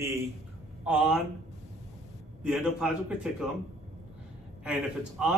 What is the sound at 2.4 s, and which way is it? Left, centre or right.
Speech, centre.